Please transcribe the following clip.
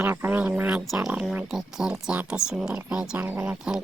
রকমের মাছ জলের মধ্যে খেলছে, এত সুন্দর করে জলগুলো খেলছে।